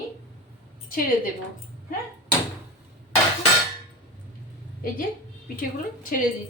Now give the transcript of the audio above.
ছেড়ে দেব। হ্যাঁ, এই যে পিঠেগুলো ছেড়ে দিচ্ছি।